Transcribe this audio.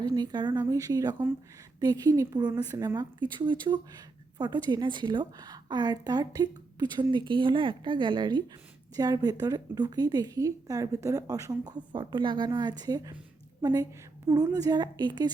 পারিনি, কারণ আমি সেই রকম দেখিনি পুরনো সিনেমা, কিছু কিছু ফটো চেনা ছিল। আর তার ঠিক পিছন দিকেই হলো একটা গ্যালারি, যার ভেতরে ঢুকেই দেখি তার ভেতরে অসংখ্য ফটো লাগানো আছে। মানে পুরনো যারা এঁকেছে।